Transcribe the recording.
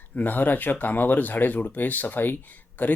नहराच्या कामावर झाडेझुडपे सफाई करीत.